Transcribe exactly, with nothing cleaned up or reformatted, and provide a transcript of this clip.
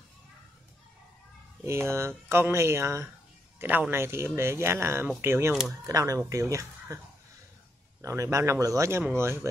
Thì uh, con này uh, cái đầu này thì em để giá là một triệu nha mọi người, cái đầu này một triệu nha. Đầu này bao năm lửa nha mọi người.